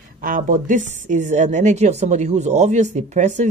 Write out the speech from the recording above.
But this is an energy of somebody who's obviously persevered.